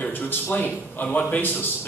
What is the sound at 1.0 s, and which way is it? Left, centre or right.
Speech, left.